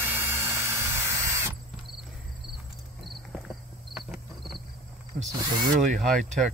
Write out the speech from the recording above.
This is a really high-tech